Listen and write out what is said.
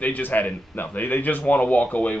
They just had enough. They just want to walk away.